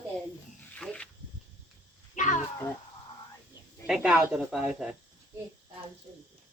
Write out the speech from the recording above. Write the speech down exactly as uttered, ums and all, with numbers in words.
ใช้กาวจนไปใส่ นี่ตามชื่อ.